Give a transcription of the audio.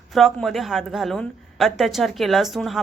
फ्रॉकमध्ये हात घालून अत्याचार केला असून हा.